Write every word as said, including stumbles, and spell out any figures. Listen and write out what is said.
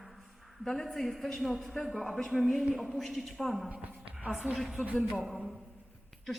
Dalecy jesteśmy od tego, abyśmy mieli opuścić Pana, a służyć cudzym bogom. Czyż